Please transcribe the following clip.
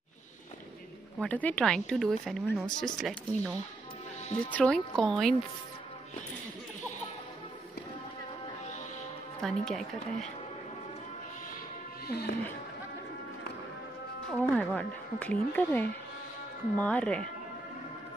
What are they trying to do? If anyone knows, just let me know. They're throwing coins. पता नहीं क्या कर रहे हैं। Oh my God, वो clean कर रहे हैं, मार रहे हैं।